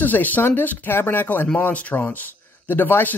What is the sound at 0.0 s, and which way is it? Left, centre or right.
Speech, left.